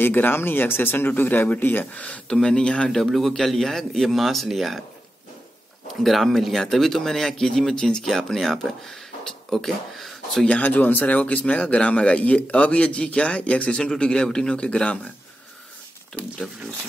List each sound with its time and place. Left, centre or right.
0.0 s speech: left
1.9 s speech: left
2.3 s speech: centre
3.1 s speech: centre
6.0 s speech: centre
9.2 s a sound: centre
10.6 s speech: left; by 14.5 s centre
14.5 s speech: left